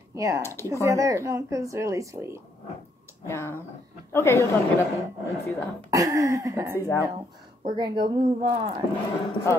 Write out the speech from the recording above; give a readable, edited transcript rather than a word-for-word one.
Yeah, because the other milk is really sweet. Yeah. Okay, you'll come get up and rinse these out. Rinse these out. No, we're gonna go move on.